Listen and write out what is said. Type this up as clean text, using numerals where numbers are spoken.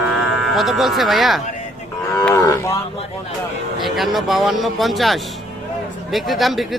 কত বলছে ভাইয়া? 51, 52, 50। বিক্রির দাম, বিক্রি।